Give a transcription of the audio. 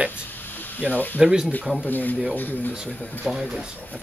You know, there isn't a company in the audio industry that would buy this.